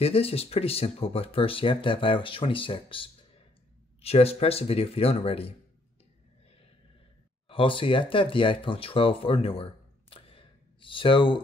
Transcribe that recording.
Do this is pretty simple, but first you have to have iOS 26. Just press the video if you don't already. Also, you have to have the iPhone 12 or newer. So